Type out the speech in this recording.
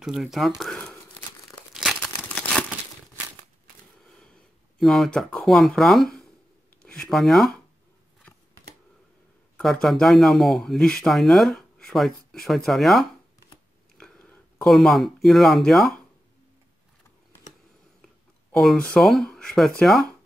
Tutaj tak. I mamy tak, Juan Fran, Hiszpania. Karta Dynamo Lichtsteiner, Szwajcaria. Coleman, Irlandia. Olsson, Szwecja.